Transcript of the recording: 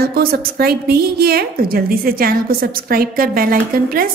को सब्सक्राइब नहीं किया है तो जल्दी से चैनल को सब्सक्राइब कर bell icon press.